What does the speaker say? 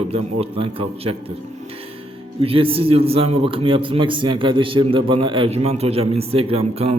Problem ortadan kalkacaktır. Ücretsiz yıldızname bakımı yaptırmak isteyen kardeşlerim de bana Ercüment Hocam Instagram kanalı.